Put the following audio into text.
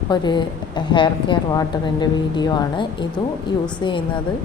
ഒരു hair care വാട്ടറിന്റെ video ആണ്. ഇത് യൂസ് ചെയ്യുന്നത്.